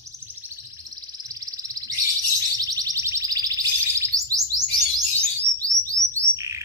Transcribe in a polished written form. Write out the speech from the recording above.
(no speech)